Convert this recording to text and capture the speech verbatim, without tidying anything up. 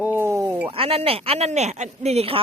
อันนั้นแน่อันนั้นแน่อันนี่นี่ขา